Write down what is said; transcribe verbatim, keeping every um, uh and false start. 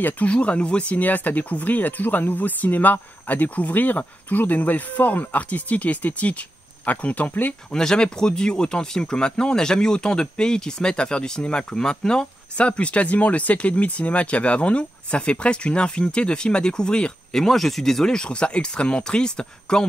Il y a toujours un nouveau cinéaste à découvrir, il y a toujours un nouveau cinéma à découvrir, toujours des nouvelles formes artistiques et esthétiques à contempler. On n'a jamais produit autant de films que maintenant, on n'a jamais eu autant de pays qui se mettent à faire du cinéma que maintenant. Ça, plus quasiment le siècle et demi de cinéma qu'il y avait avant nous, ça fait presque une infinité de films à découvrir. Et moi, je suis désolé, je trouve ça extrêmement triste quand on